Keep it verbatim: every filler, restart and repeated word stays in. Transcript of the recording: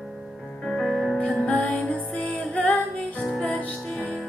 Kann meine Seele nicht verstehen.